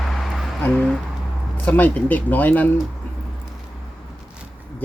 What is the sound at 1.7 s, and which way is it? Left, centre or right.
Speech, left.